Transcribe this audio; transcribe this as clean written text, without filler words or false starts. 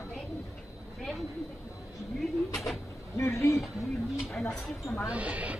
25 juli. Juli. Juli. En dat is eerst een maandag.